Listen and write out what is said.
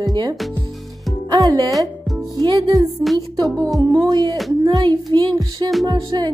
Nie? Ale jeden z nich to było moje największe marzenie.